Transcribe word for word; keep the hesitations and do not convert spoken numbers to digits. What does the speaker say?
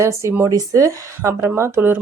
சிமோடிஸு, அப்புறமா துளிர்.